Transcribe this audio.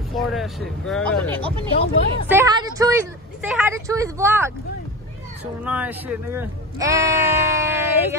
For that shit, bro. Open it, open it, open it. Say hi to Chuy's. Say hi to Chuy's vlog. 29 shit, nigga. Hey.